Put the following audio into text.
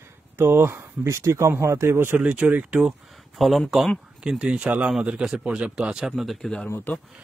তো বৃষ্টি কম হওয়াতে এবছর লিচুর একটু ফলন কম, কিন্তু ইনশাআল্লাহ আমাদের কাছে পর্যাপ্ত আছে আপনাদেরকে দেওয়ার মতো।